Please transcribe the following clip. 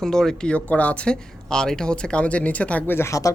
সুন্দর একটি ইয়োক করা আছে। আর এটা হচ্ছে কামিজের নিচে থাকবে যে হাতার।